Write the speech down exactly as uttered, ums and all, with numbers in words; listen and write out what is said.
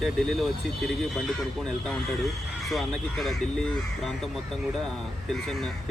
ఢిల్లీలో వచ్చి తిరిగి బండి కొనుక్కొని వెళ్తూ ఉంటాడు. సో అన్నకి ఇక్కడ ఢిల్లీ ప్రాంతం మొత్తం కూడా తెలిసిన.